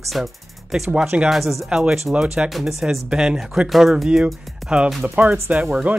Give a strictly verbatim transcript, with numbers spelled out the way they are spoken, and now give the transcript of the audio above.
So thanks for watching, guys. This is L H Low Tech, and this has been a quick overview of the parts that we're going